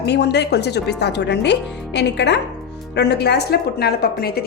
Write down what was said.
మీ ముందే కొలిచి చూపిస్తా చూడండి. నేను ఇక్కడ 2 గ్లాసుల పుట్నాల పప్పునైతే